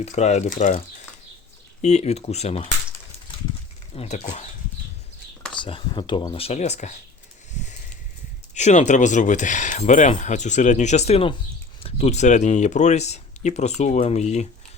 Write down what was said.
Від краю до краю. І відкусуємо. Отако. Все, готова наша леска. Що нам треба зробити? Беремо цю середню частину. Тут всередині є прорізь, і просовуємо її.